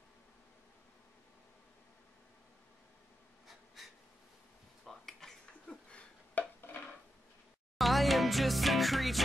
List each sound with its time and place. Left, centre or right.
3.4 s writing: centre
4.8 s dishes: centre
5.7 s a sound: left
6.4 s stir: left
7.7 s music: centre